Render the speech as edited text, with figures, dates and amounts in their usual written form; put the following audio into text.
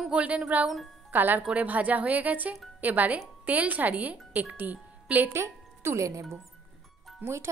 Golden brown colour করে ভাজা হয়ে গেছে। এবারে তেল ছাড়িয়ে একটি প্লেটে তুলে নেব। মুইঠা।